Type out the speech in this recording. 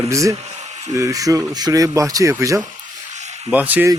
Bizi. Şuraya bahçe yapacağım. Bahçeye.